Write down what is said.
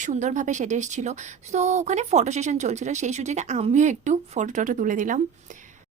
সুন্দরভাবে সেজে এসেছিলো। তো ওখানে ফটো সেশন চলছিল, সেই সুযোগে আমিও একটু ফটো টটো তুলে দিলাম।